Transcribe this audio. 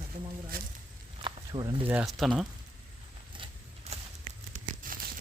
చూడండి, ఇది వేస్తాను.